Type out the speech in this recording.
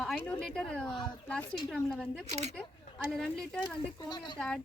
500 litre plastic ட்ரம்மில் வந்து போட்டு அதில் 2 லிட்டர் வந்து கோமியத்தை ஆட்.